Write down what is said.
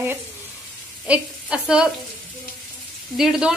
एक असं 1.5-2.